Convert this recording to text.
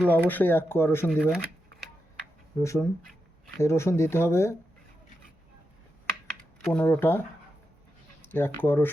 অবশ্যই এক কোয়া রসুন দিবা। রসুন, এই রসুন দিতে হবে 15টা, এক কোয়া রসুন।